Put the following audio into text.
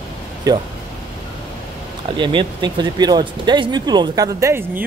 Aqui, ó. Alinhamento tem que fazer periódico. 10 mil quilômetros. A cada 10 mil.